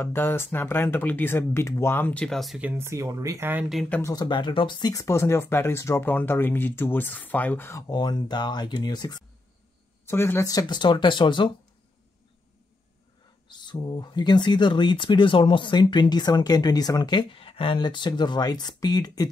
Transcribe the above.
The Snapdragon 888 is a bit warm chip, as you can see already. And in terms of the battery drop, 6% of batteries dropped on the Realme GT2 versus 5 on the iQOO Neo 6. So guys, let's check the storage test also. So you can see the read speed is almost same, 27K and 27K. And let's check the write speed.